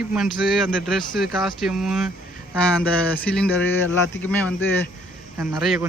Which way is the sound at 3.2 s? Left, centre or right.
Centre.